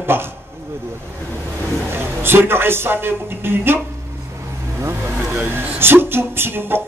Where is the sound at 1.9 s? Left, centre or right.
Right.